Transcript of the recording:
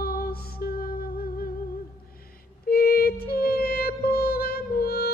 Pitié pour moi.